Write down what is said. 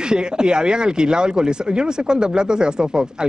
Y habían alquilado el Coliseo. Yo no sé cuánta plata se gastó Fox.